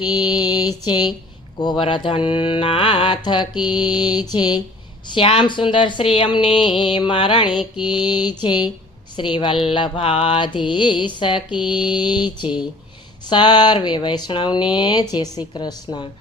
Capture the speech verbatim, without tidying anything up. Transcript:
કી જય, ગોવર્ધનનાથ કી જય, શ્યામ સુંદર શ્રી યમુને મહારાણી કી જય, શ્રી વલ્લભાધીશ કી જય. સર્વે વૈષ્ણવને જય શ્રી કૃષ્ણ.